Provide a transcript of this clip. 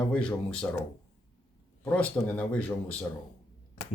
Ненавижу мусоров. Просто ненавижу мусоров.